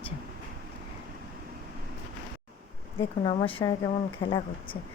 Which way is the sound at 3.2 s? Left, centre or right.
Left.